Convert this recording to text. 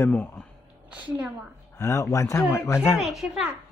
么？吃了吗？啊，晚餐晚餐。吃没吃饭？